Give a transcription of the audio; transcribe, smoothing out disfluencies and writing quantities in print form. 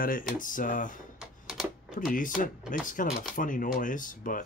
At it, it's pretty decent. Makes kind of a funny noise, but.